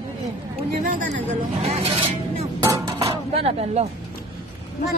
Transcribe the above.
Unyi mang ta nang galong. Bana pen lo.